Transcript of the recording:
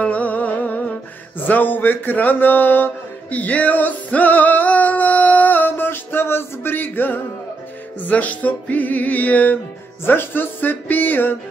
Zauvek rana je ostala, ma šta vas briga, zašto pijem, zašto se pijan.